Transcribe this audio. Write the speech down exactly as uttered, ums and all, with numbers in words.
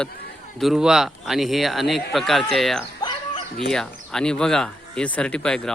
दुर्वा आणि हे अनेक प्रकारच्या या बिया. आणि बघा, हे सर्टिफाय ग्राउंड.